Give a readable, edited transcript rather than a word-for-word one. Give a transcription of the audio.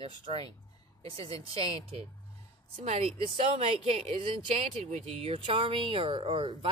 Their strength. This is enchanted. Somebody, the soulmate is enchanted with you. You're charming or